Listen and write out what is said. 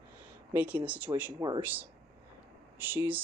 making the situation worse. She's